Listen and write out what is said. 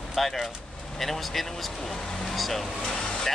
Bye, darling. And it was cool. So.